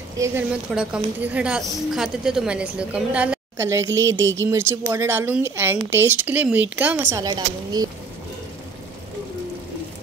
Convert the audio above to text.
ये घर में थोड़ा कम तीखा खाते थे तो मैंने इसलिए कम डाला। कलर के लिए देगी मिर्ची पाउडर डालूंगी एंड टेस्ट के लिए मीट का मसाला डालूंगी।